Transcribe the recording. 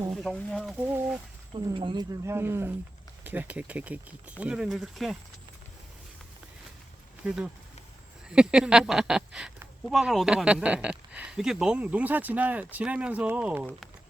정리하고 또 좀 정리 좀 해야겠다. 오케이. 오늘은 이렇게 그래도 이렇게 큰 호박을 얻어갔는데 이렇게 농사 지내면서.